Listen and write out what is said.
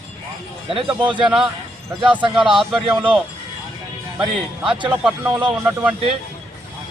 దళిత బహుజన ప్రజా సంఘాల ఆధ్వర్యంలో మరి మాచర్ల పట్టణంలో ఉన్నటువంటి